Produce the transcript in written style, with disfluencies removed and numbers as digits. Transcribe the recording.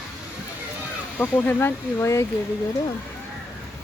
Bak o hemen yuvaya girdi, görüyor musun?